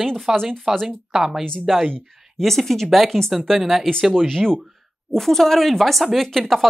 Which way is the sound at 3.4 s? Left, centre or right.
Centre.